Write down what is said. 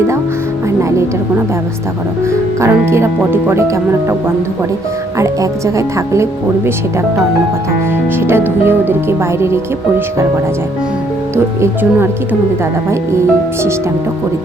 দাও, আর নাহলে এটার কোনো ব্যবস্থা করো। কারণ কি এরা পটি করে কেমন একটা গন্ধ করে, আর এক জায়গায় থাকলে করবে সেটা একটা অন্য কথা, সেটা ধুয়ে ওদেরকে বাইরে রেখে পরিষ্কার করা যায়। তো এর জন্য আর কি তোমাদের দাদাভাই এই সিস্টেমটা করে।